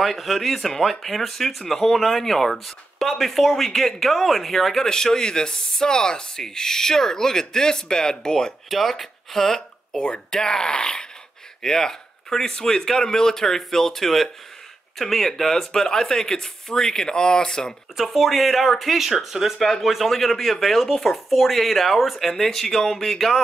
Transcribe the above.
White hoodies and white painter suits and the whole 9 yards. But before we get going here, I gotta show you this saucy shirt. Look at this bad boy. Duck, hunt, or die. Yeah, pretty sweet. It's got a military feel to it. To me it does, but I think it's freaking awesome. It's a 48-hour t-shirt, so this bad boy's only gonna be available for 48 hours and then she gonna be gone.